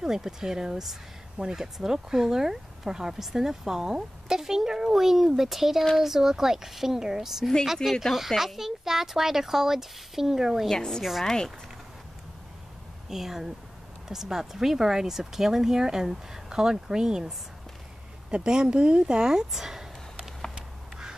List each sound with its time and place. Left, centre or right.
0.0 s speech: centre
7.9 s a woman's voice: centre
8.4 s speech: centre
10.7 s a woman's voice: centre
13.1 s speech: centre
18.5 s speech: centre
19.5 s a sound: centre